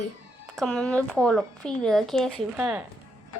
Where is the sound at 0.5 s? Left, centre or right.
Centre.